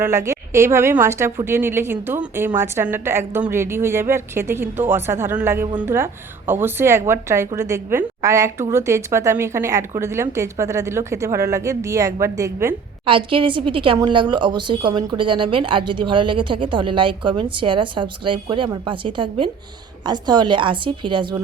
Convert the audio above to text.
লাগে। এইভাবে মাছটা ফুটিয়ে নিলে কিন্তু এই মাছ রান্নাটা একদম রেডি হয়ে যাবে আর খেতে কিন্তু অসাধারণ লাগে বন্ধুরা। অবশ্যই একবার ট্রাই করে দেখবেন। আর এক টুকরো তেজপাতা আমি এখানে অ্যাড করে দিলাম, তেজপাতাটা দিলেও খেতে ভালো লাগে, দিয়ে একবার দেখবেন। আজকের রেসিপিটি কেমন লাগলো অবশ্যই কমেন্ট করে জানাবেন। আর যদি ভালো লেগে থাকে তাহলে like, comment, share আর সাবস্ক্রাইব করে আমার পাশেই থাকবেন। আজ তাহলে আসি, ফিরে আসবো।